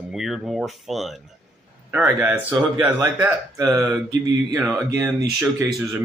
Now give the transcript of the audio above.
Weird War fun. All right, guys. So I hope you guys like that. Give you, you know, again, these showcasers are